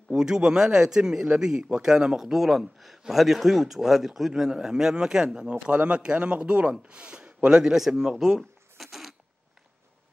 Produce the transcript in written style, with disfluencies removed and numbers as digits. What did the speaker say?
وجوب ما لا يتم إلا به وكان مقدورا. وهذه قيود، وهذه القيود من الأهمية بمكان، لأنه قال ما كان مقدورا، والذي ليس بمقدور.